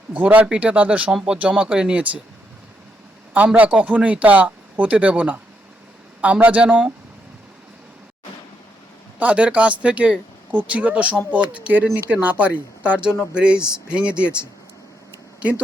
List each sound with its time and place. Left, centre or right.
0.1 s speech: right
3.3 s speech: centre
9.1 s speech: centre
15.4 s speech: centre